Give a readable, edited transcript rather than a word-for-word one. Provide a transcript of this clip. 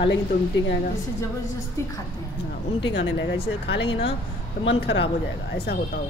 खा लेंगे तो उल्टी आएगा। जैसे ज़बरदस्ती खाते हैं। हाँ, उल्टी आने लगेगा, जैसे खा लेंगे ना तो मन खराब हो जाएगा, ऐसा होता होगा।